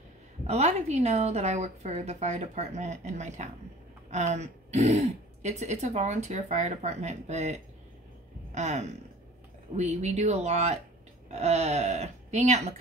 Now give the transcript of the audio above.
A lot of you know that I work for the fire department in my town. It's a volunteer fire department, but we do a lot. Being out in the